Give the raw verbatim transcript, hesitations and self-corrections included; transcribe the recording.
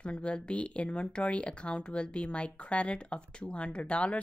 Will be inventory account will be my credit of two hundred dollars.